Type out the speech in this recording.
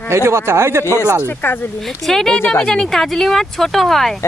এই যে বাচ্চা, এই যে ঠোঁট লাল। কাজলি নাকি? সেটাই তো আমি জানি, কাজলি মাছ ছোট হয়।